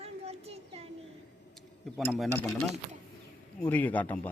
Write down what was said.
இப்போ நம்ம என்ன பண்ணுறோன்னா உருகி காட்டுறோம்.